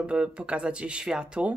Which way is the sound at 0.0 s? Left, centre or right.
Centre.